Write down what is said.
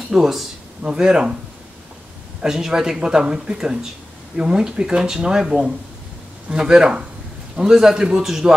Doce no verão. A gente vai ter que botar muito picante. E o muito picante não é bom no verão. Um dos atributos do